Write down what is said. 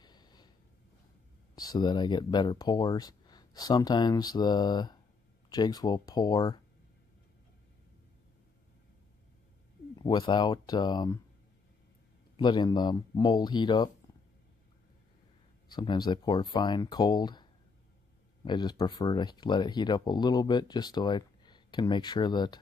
so that I get better pours. Sometimes the jigs will pour without letting the mold heat up. Sometimes they pour fine cold. I just prefer to let it heat up a little bit just so I can make sure that